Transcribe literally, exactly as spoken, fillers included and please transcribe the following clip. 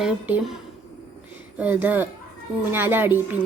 കുട്ടിയും ഇത് ഊഞ്ഞാലാടി. പിന്നെ.